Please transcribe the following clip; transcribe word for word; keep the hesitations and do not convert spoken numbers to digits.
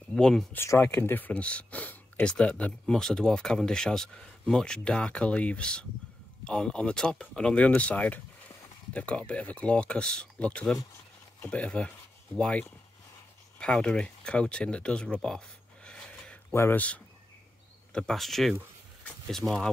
One striking difference is that the Musa Dwarf Cavendish has much darker leaves on, on the top, and on the underside they've got a bit of a glaucous look to them, a bit of a white powdery coating that does rub off, whereas the Basjoo is more